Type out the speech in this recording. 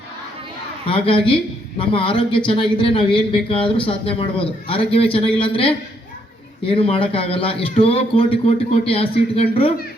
ಹಾಗಾಗಿ ನಮ್ಮ ಆರೋಗ್ಯ ಚೆನ್ನಾಗಿದ್ದರೆ ನಾವು ಏನು ಬೇಕಾದರೂ ಸಾಧನೆ ಮಾಡ್ಬೋದು. ಆರೋಗ್ಯವೇ ಚೆನ್ನಾಗಿಲ್ಲ ಅಂದರೆ ಏನು ಮಾಡೋಕ್ಕಾಗಲ್ಲ. ಎಷ್ಟೋ ಕೋಟಿ ಕೋಟಿ ಕೋಟಿ ಆಸ್ತಿ ಇಟ್ಕೊಂಡ್ರು.